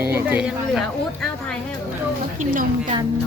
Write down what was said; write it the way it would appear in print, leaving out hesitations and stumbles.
โอเค ยังเหลืออุดเอาไทยให้อุด กินนมกัน